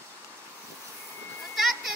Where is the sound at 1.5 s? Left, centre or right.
Centre.